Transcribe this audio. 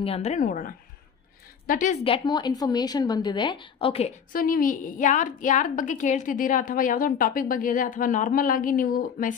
ಅಂದರೆ ನೋಡೋಣ. That is get more information ಬಂದಿದೆ. ಓಕೆ, ಸೊ ನೀವು ಯಾರ ಬಗ್ಗೆ ಕೇಳ್ತಿದ್ದೀರಾ ಅಥವಾ ಯಾವುದೋ ಒಂದು ಟಾಪಿಕ್ ಬಗ್ಗೆ ಇದೆ ಅಥವಾ ನಾರ್ಮಲ್ ಆಗಿ ನೀವು.